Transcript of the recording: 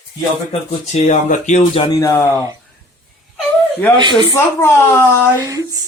কি অপেক্ষা করছে আমরা কেউ জানি না। সারপ্রাইজ!